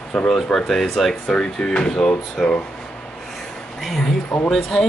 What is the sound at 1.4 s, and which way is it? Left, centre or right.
Speech, centre.